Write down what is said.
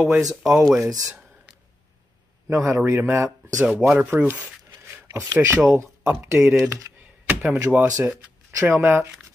Always, always know how to read a map. This is a waterproof, official, updated Pemigewasset trail map.